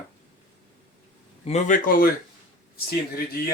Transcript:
Ми виклали всі інгредієнти.